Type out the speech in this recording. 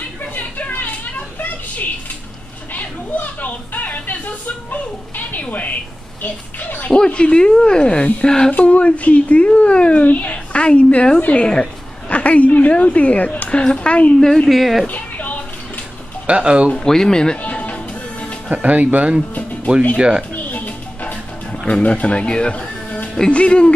Projector and a bed sheet. And what on earth is a Saboo anyway? It's kind of like What you doing? What's he doing? I know that. I know that. I know that. Carry on. Uh-oh, wait a minute. Honey bun, what have you got? Oh, nothing, I guess. She didn't.